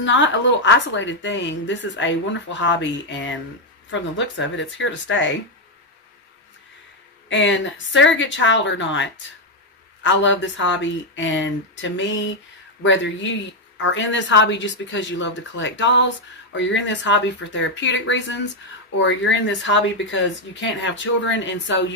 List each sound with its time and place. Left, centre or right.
0.0 s a woman's voice: left
7.2 s a woman's voice: left